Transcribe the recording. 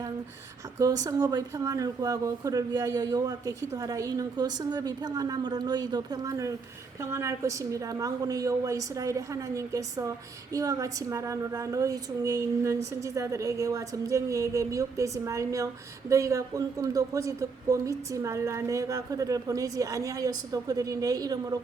그 성읍의 평안을 구하고 그를 위하여 여호와께 기도하라. 이는 그 성읍이 평안함으로 너희도 평안할 것임이라. 만군의 여호와 이스라엘의 하나님께서 이와 같이 말하노라. 너희 중에 있는 선지자들에게와 점쟁이에게 미혹되지 말며 너희가 꾼 꿈도 곧이 듣고 믿지 말라. 내가 그들을 보내지 아니하였어도 그들이 내 이름으로.